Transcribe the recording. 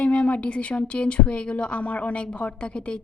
আমার decision change হয়ে গেল, আমার অনেক ভর্তা খেতে।